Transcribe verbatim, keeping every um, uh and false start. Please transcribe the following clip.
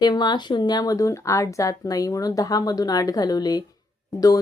तेव्हा शून्यामधून आठ जात नाही, म्हणून दहामधून आठ घालवले दोन.